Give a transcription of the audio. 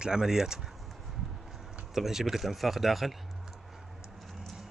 العمليات. طبعا شبكة أنفاق داخل.